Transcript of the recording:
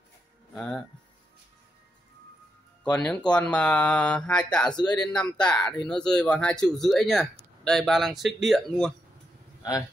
Đấy. Còn những con mà 2 tạ rưỡi đến 5 tạ thì nó rơi vào 2,5 triệu nha. Đây, ba lăng xích điện luôn. Đây.